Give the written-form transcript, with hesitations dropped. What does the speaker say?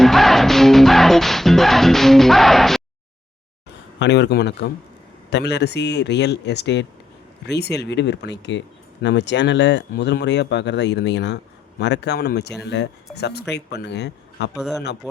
அனைவருக்கும் வணக்கம். Tamilarasi real estate resale வீடு விற்பனைக்கு. நம்ம சேனலை முதல் முறையாக பார்க்குறதா இருந்தீங்கன்னா மறக்காமல் நம்ம சேனலை சப்ஸ்கிரைப் பண்ணுங்கள். அப்போ தான் நான்.